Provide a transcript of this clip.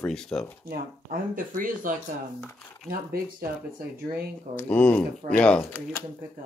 Free stuff. Yeah, I think the free is like not big stuff. It's a drink, or you can pick a fries, or you can pick a.